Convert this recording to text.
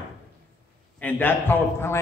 And that power plant